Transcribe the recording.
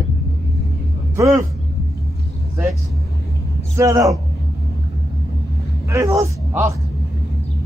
5, 6, 7, was? 8.